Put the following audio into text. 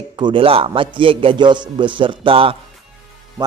Kudela, Maciej Gajos beserta.